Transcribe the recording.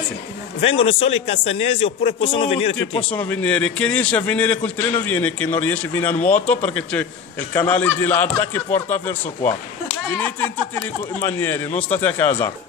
Vengono solo i cassanesi oppure possono venire tutti? Possono venire, chi riesce a venire col treno viene, chi non riesce viene a nuoto perché c'è il canale di l'Adda che porta verso qua. Venite in tutte le maniere, non state a casa.